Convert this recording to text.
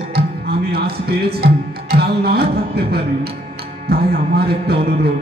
আমি আজ পেয়েছি, কাল নাও থাকতে পারি। তাই আমার একটা অনুরোধ।